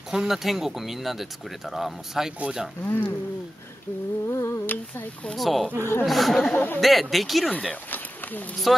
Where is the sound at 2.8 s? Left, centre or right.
Left.